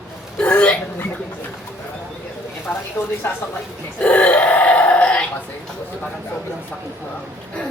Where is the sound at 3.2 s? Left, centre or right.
Left.